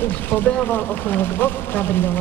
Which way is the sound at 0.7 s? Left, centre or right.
Left.